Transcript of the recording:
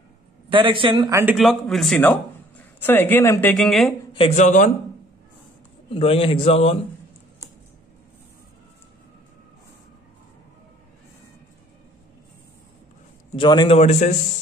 Direction anti-clock we'll see now. So again I am taking a hexagon, drawing a hexagon, joining the vertices.